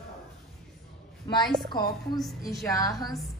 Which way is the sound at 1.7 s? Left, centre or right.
Centre.